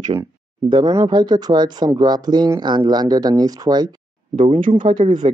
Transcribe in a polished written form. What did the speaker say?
The MMA fighter tried some grappling and landed a knee strike. The WingTsun fighter is a